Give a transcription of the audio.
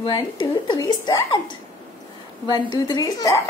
1 2 3 start. 1 2 3 start.